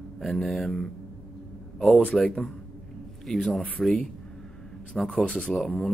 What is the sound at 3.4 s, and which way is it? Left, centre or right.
Speech, left.